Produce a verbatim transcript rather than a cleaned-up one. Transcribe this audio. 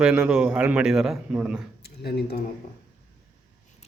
ಏನಾದ್ರು ಹಾಳು ಮಾಡಿದಾರಾ ನೋಡೋಣ. ಅಲ್ಲೇ ನಿಂತವನೊಬ್ಬ.